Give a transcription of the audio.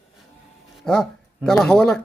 हा, त्याला हवा लागते.